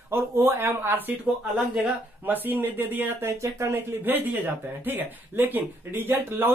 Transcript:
और OMR sheet को अलग जगह मशीन में दे दिए जाते हैं, चेक करने के लिए भेज दिए जाते हैं, ठीक है। लेकिन रिजल्ट